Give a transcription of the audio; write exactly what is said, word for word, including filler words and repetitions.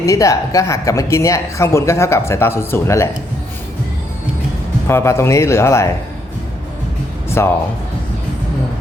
นิดๆอ่ะก็หักกับเมื่อกี้เนี้ยข้างบนก็เท่ากับสายตาศูนย์ศูนย์นั่นแหละ พอมาตรงนี้เหลือเท่าไหร่ สอง อืม